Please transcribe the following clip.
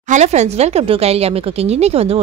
Hello friends, welcome to Kayal Yummy Cooking. இன்றைக்கி வந்து